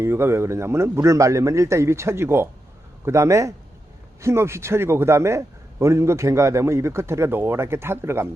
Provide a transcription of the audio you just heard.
이유가 왜 그러냐면은 물을 말리면 일단 잎이 처지고 그 다음에 힘없이 처지고 그 다음에 어느 정도 경과가 되면 잎이 끝에가 노랗게 타 들어갑니다.